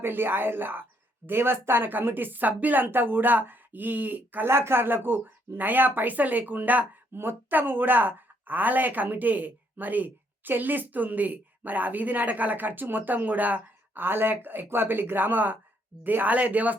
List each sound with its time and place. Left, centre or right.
0.0 s a woman's voice: right
4.4 s a woman's voice: right
7.1 s a woman's voice: right
14.0 s a woman's voice: right